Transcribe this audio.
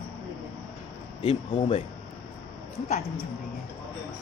點好唔好味？好大陣陳味嘅。